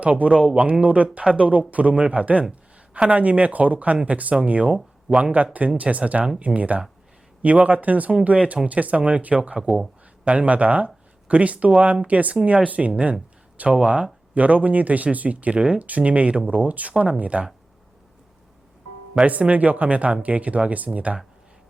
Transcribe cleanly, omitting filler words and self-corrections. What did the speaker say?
더불어 왕노릇하도록 부름을 받은 하나님의 거룩한 백성이요 왕 같은 제사장입니다. 이와 같은 성도의 정체성을 기억하고 날마다 그리스도와 함께 승리할 수 있는 저와 여러분이 되실 수 있기를 주님의 이름으로 축원합니다. 말씀을 기억하며 다 함께 기도하겠습니다.